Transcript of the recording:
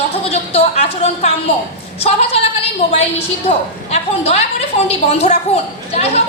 যথোপযুক্ত আচরণ কাম্য। সভা চলাকালীন মোবাইল নিষিদ্ধ। এখন দয়া করে ফোনটি বন্ধ রাখুন। যাই হোক।